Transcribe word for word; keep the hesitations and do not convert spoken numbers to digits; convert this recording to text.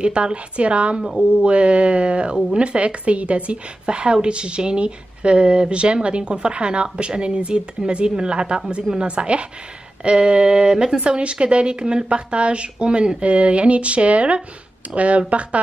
إطار الاحترام و... ونفعك سيداتي، فحاولي تشجعيني في j'aime، غادي نكون فرحانة باش انني نزيد المزيد من العطاء ومزيد من النصائح. أه ما تنسونيش كذلك من ال partage ومن أه يعني share ال partage.